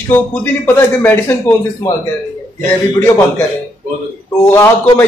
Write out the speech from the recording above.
इसको खुद ही नहीं पता कि मेडिसिन कौन सी इस्तेमाल कर रही है। ये अभी वीडियो बंद कर रहे हैं। तो आपको मैं।